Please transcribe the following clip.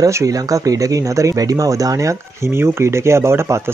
ශ්‍රී ලංකා ක්‍රීඩකයින් අතරින් වැඩිම අවධානයක් හිමි වූ ක්‍රීඩකයා බවට පත්ව.